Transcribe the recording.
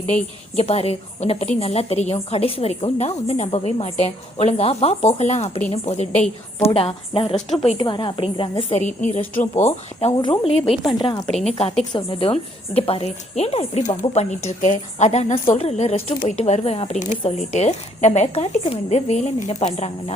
டேய் இங்கே பாரு, உன்னை பற்றி நல்லா தெரியும், கடைசி வரைக்கும் நான் உன்னை நம்பவே மாட்டேன், ஒழுங்கா வா போகலாம் அப்படின்னு போது, டேய் போடா நான் ரெஸ்ட் ரூம் போயிட்டு வரேன் அப்படிங்கிறாங்க. சரி நீ ரெஸ்ட் ரூம் போ, நான் உன் ரூம்லேயே வெயிட் பண்ணுறேன் அப்படின்னு கார்த்திக் சொன்னதும், இங்கே பாரு ஏன்டா இப்படி வம்பு பண்ணிட்டு இருக்க, அதான் நான் சொல்கிறேன்ல ரெஸ்ட் ரூம் போயிட்டு வருவேன் அப்படின்னு சொல்லிட்டு நம்ம கார்த்திக்கை வந்து வேலன் என்ன பண்ணுறாங்கன்னா.